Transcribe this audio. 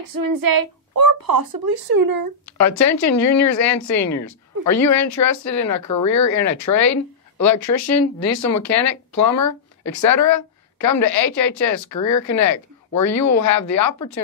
Next Wednesday, or possibly sooner. Attention juniors and seniors. Are you interested in a career in a trade? Electrician, diesel mechanic, plumber, etc.? Come to HHS Career Connect, where you will have the opportunity.